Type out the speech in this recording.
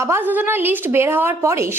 আবাস যোজনার লিস্ট বের হওয়ার পরেই।